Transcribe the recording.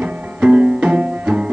(no speech)